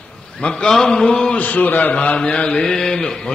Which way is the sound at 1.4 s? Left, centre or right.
Left.